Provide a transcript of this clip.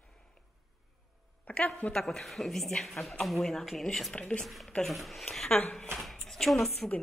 Пока вот так вот везде обои наклеены. Сейчас пройдусь, покажу. Что у нас с слугами?